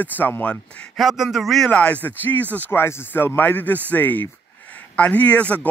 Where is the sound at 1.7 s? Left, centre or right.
Centre.